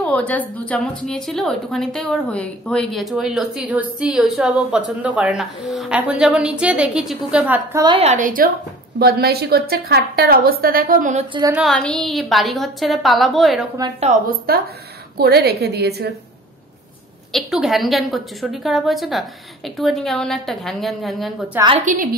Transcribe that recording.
ও just 2 চামচ নিয়েছিল, ওইটুখানিতেই ওর হয়ে গিয়েছে। ওই লস্যি ঝস্যি ওইসব ও পছন্দ করে না। এখন যাবো নিচে, দেখি চিকুকে ভাত খাওয়াই। আর এই যে বদমাইশি করছে, খাটটার অবস্থা দেখো, মনে হচ্ছে যেন আমি বাড়ি ঘর ছেড়ে পালাবো, এরকম একটা অবস্থা করে রেখে দিয়েছে। একটু ঘ্যান ঘ্যান করছে, শরীর খারাপ হয়েছে না, একটুখানি কেমন একটা ঘ্যান ঘ্যান ঘ্যান ঘ্যান করছে। আর কি নিবি?